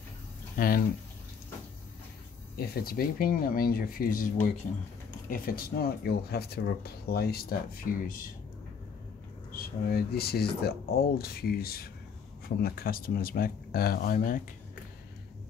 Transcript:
And if it's beeping, that means your fuse is working. If it's not, you'll have to replace that fuse. So this is the old fuse from the customer's iMac.